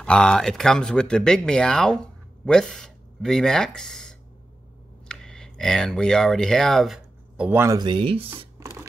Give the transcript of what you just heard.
It comes with the Big Meowth with VMAX. And we already have one of these.